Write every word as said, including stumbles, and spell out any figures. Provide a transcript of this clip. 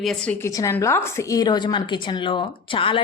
Sri kitchen and blogs. ఈరోజు మన కిచెన్లో చాలా.